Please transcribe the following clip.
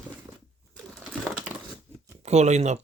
Kolejna.